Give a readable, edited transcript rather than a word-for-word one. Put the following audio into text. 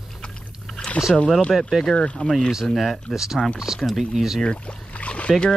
It's a little bit bigger. I'm gonna use the net this time because it's gonna be easier. Bigger